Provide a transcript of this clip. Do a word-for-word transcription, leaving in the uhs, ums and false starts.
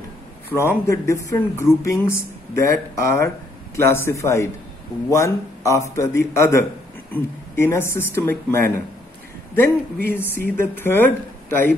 From the different groupings that are classified one after the other in a systemic manner. Then we see the third type.